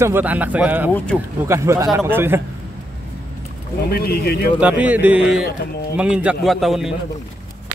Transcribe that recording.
Buat anak saya. Buat lucu. Bukan buat anak maksudnya. Tapi di IG-nya Tapi di menginjak 2 tahun ini.